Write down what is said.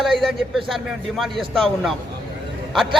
ఇదని చెప్పేసి అని మేము డిమాండ్ చేస్తూ ఉన్నాం. అట్లా.